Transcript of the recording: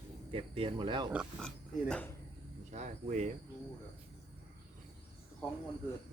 เก็บเตียนหมดแล้ว นี่เลย ไม่ใช่กูเอ๋ รู้แล้ว ของวันเกิด